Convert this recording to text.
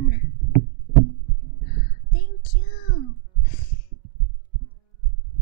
Thank you.